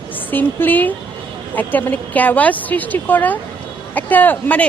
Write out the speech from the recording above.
Simply একটা মানে chaos সৃষ্টি করা, একটা মানে।